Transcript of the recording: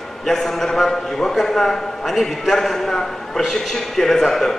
या संदर्भात युवकांना आणि विद्यार्थ्यांना प्रशिक्षित केलं जातं.